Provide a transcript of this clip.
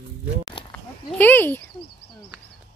Hey!